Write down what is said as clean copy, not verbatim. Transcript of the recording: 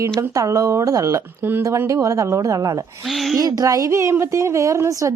വീണ്ടും തള്ളോട് തള്ളു, ഉന്ത് വണ്ടി പോലെ തള്ളോട് തള്ളാണ്. ഈ ഡ്രൈവ് ചെയ്യുമ്പോഴത്തേന് വേറൊന്നും.